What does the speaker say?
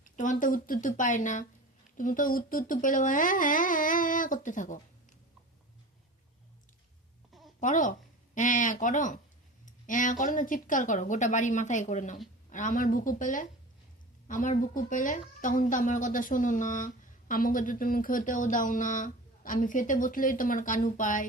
তোমার তো উত্তর তো পায় না, তুমি তো উত্তর তো পেলে হ্যাঁ হ্যাঁ হ্যাঁ করতে থাকো, করো, হ্যাঁ করো, হ্যাঁ করো না, চিৎকার করো, গোটা বাড়ি মাথায় করে নাও। আর আমার বুকু পেলে, আমার বুকু পেলে তখন তো আমার কথা শোনো না, আমাকে তো তুমি খেতেও দাও না, আমি খেতে বসলেই তোমার কানু পাই।